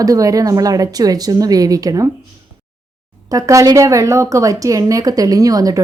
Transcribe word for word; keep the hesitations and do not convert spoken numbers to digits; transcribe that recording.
അതുവരെ നമ്മൾ അടച്ചു വെച്ചൊന്ന് വേവിക്കണം. തക്കാളിയുടെ വെള്ളമൊക്കെ വറ്റി എണ്ണയൊക്കെ തെളിഞ്ഞു വന്നിട്ടുണ്ട്.